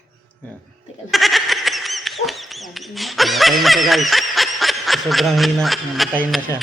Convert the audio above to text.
Yan. Teka lang. Sabi niya. Namatay na siya, guys. Sobrang hina, namatay na siya.